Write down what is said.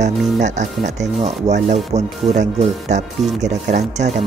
Minat aku nak tengok walaupun kurang gol, tapi gerakan lancar dan.